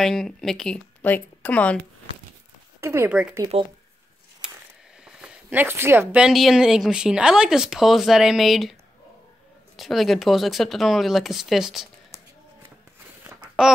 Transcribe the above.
Mickey. Like, come on. Give me a break, people. Next, we have Bendy and the Ink Machine. I like this pose that I made. It's a really good pose, except I don't really like his fist. Oh.